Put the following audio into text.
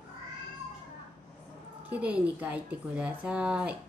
きれいに描いてください。